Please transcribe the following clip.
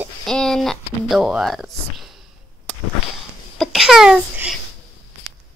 Indoors. Because